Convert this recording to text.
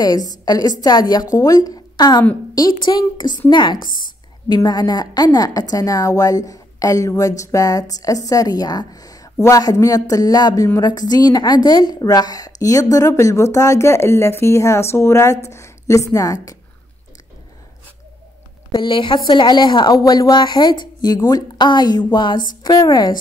Says، الأستاذ يقول: I'm eating snacks، بمعنى أنا أتناول الوجبات السريعة. واحد من الطلاب المركزين عدل راح يضرب البطاقة اللي فيها صورة السناك، فاللي يحصل عليها أول واحد يقول I was first.